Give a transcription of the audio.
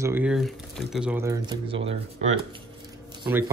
Over here, take those over there, and take these over there. All right, we're gonna make.